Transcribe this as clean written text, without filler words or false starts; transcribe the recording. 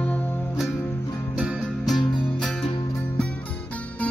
(no speech)